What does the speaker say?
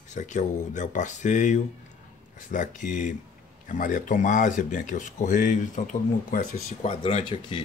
Isso aqui é o Del Passeio, essa daqui é Maria Tomásia, bem aqui os Correios, então todo mundo conhece esse quadrante aqui.